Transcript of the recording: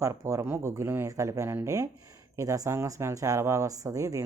కర్పూరము, గుగ్గిలం వేసి కలిపానండి. ఈ దశాంగం స్మెల్ చాలా బాగా వస్తుంది.